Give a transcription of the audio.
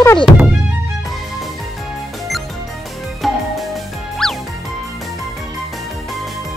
ロリ。